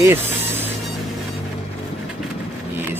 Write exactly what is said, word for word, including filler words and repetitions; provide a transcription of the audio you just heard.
Yes. Yes.